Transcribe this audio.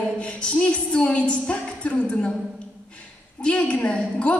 Śmiech stłumić tak trudno. Biegnę, głowa.